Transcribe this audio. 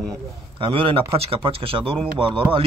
Ҳамёра ина пачка пачкаша дорум, бародаро.